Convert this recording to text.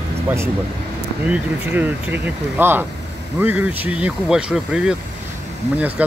Спасибо. Ну, Игорю Череднику. Ну, Игорю Череднику большой привет. Мне сказали.